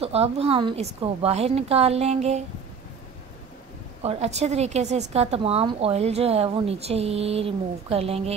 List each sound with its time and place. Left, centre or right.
0.0 s a woman's voice: right
4.0 s a woman's voice: right